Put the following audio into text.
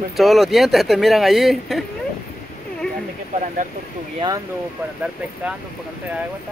Todos los dientes te miran allí. Fíjate que para andar tortugueando, para andar pescando, por ante agua está.